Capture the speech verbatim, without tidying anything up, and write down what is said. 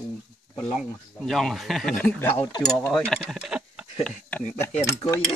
ប្រឡង យ៉ង ដោតជាប់ហើយនឹងតែអង្គុយ។